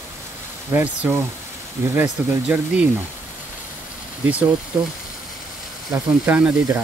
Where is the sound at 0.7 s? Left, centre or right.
Right.